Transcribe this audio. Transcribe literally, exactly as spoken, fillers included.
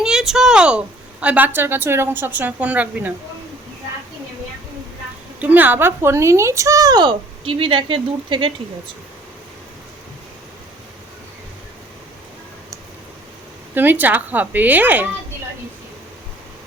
নিয়েছো? ওই বাচ্চার কাছে এরকম সবসময় ফোন রাখবি না। তুমি আবার ফোন নিয়ে নিয়েছো? টিভি দেখে দূর থেকে, ঠিক আছে। তুমি চা খাবে?